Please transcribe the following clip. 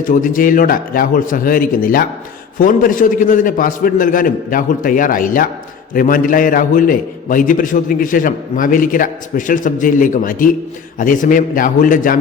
ചോദ്യം ചെയ്യലിനോട് രാഹുൽ സഹകരിക്കുന്നില്ല. ഫോൺ പരിശോധിക്കുന്നതിന് പാസ്വേഡ് നൽകാനും രാഹുൽ തയ്യാറായില്ല. റിമാൻഡിലായ രാഹുലിനെ വൈദ്യപരിശോധനയ്ക്ക് ശേഷം മാവേലിക്കര സ്പെഷ്യൽ സബ് ജയിലിലേക്ക് മാറ്റി. അതേസമയം രാഹുലിന്റെ.